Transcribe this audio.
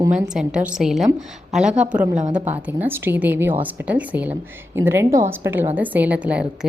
Woman centre Salem, அழகாபுரமில் வந்து பார்த்திங்கன்னா Sridevi hospital Salem. இந்த 2 ஹாஸ்பிட்டல் வந்து சேலத்தில் இருக்குது.